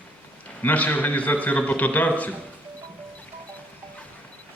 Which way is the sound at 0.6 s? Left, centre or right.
Left.